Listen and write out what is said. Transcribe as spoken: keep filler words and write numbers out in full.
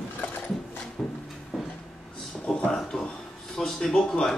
そこからと、そして僕は。